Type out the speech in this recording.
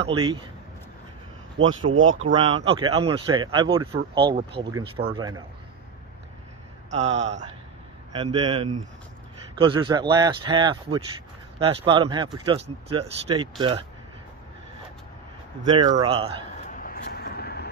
Wants to walk around. Okay, I'm going to say it. I voted for all Republicans as far as I know. And then, because there's that last half, last bottom half, which doesn't state their